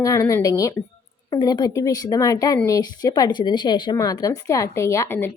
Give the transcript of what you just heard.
തുടങ്ങുകയാണെന്നുണ്ടെങ്കിൽ ഇതിനെപ്പറ്റി വിശദമായിട്ട് അന്വേഷിച്ച് പഠിച്ചതിന് ശേഷം മാത്രം സ്റ്റാർട്ട് ചെയ്യുക. എന്നിട്ട്.